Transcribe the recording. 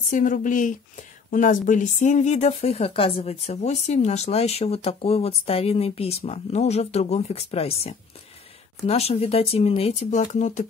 7 рублей. У нас были 7 видов, их оказывается 8. Нашла еще вот такое вот старинные письма, но уже в другом фикс-прайсе. В нашем, видать, именно эти блокноты.